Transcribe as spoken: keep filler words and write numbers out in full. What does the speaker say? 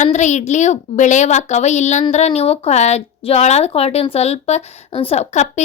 ಅಂದ್ರೆ ಇಡ್ಲಿ ಬಿಳೇವಾಕವ. ಇಲ್ಲಂದ್ರೆ ನೀವು ಕಾ ಜೋಳದ ಕ್ವಾಲಿಟಿ ಒಂದು ಸ್ವಲ್ಪ ಒಂದು ಸ್ವಲ್ಪ ಕಪ್ಪಿ.